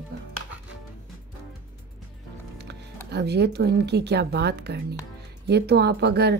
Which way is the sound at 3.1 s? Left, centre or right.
Right.